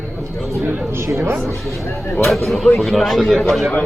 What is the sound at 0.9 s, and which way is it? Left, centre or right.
Speech, right.